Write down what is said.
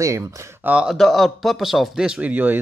Same. The purpose of this video is